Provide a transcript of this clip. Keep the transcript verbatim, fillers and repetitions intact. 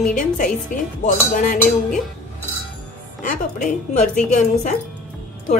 Medium size के balls बनाने होंगे। आप अपने मर्जी के अनुसार थोड़ा।